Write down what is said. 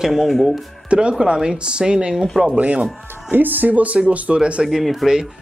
Pokémon GO tranquilamente, sem nenhum problema. E se você gostou dessa gameplay,